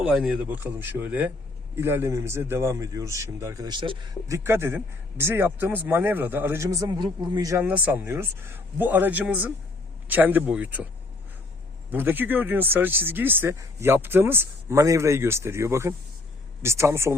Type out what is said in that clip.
Aynaya da bakalım şöyle. İlerlememize devam ediyoruz şimdi arkadaşlar. Dikkat edin. Bize yaptığımız manevrada aracımızın vurup vurmayacağını nasıl anlıyoruz? Bu aracımızın kendi boyutu. Buradaki gördüğünüz sarı çizgi ise yaptığımız manevrayı gösteriyor. Bakın biz tam sol